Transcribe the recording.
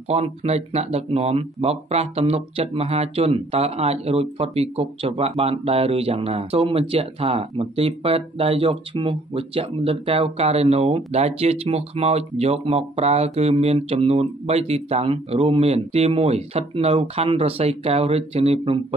ភ័ន្តភ្នែកថ្នាក់ដឹកនាំ បោកប្រាស់ទំនុកចិត្តមហាជន តើអាចរួចផុតពីគុកច្រវាក់បានដែរឬយ៉ាងណា? សូមបញ្ជាក់ថា មន្ទីរពេទ្យដែលយកឈ្មោះវេជ្ជបណ្ឌិតកែវ ការ៉េណូ ដែលជាឈ្មោះខ្មោចយកមកប្រើគឺមានចំនួន3ទីតាំង រួមមាន ទី1 ស្ថិតនៅខណ្ឌឫស្សីកែវ រាជធានីភ្នំពេញ។